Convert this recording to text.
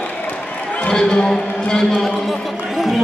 Timeout, timeout.